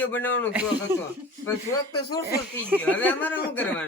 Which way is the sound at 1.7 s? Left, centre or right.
Centre.